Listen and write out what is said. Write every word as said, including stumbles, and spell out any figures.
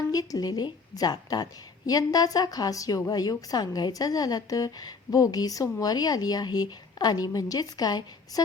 सांगितलेले जातात. यंदाचा खास योगायोग सांगायचा झाला तर भोगी सोमवारी आली आहे आणि म्हणजेच काय?